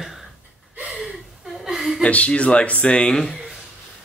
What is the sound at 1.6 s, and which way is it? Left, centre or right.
Chuckle, centre.